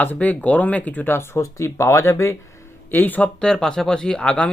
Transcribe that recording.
আসবে, গরমে কিছুটা স্বস্তি পাওয়া যাবে। এই সপ্তাহের পাশাপাশি আগামী।